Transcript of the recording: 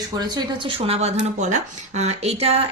করেছো। এটা হচ্ছে সোনা বাঁধানো পলা। এইটা।